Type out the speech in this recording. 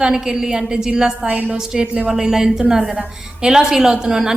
వెళ్ళి అంటే జిల్లా స్థాయిలో, స్టేట్ లెవెల్లో ఇలా వెళ్తున్నారు కదా, ఎలా ఫీల్ అవుతున్నాను?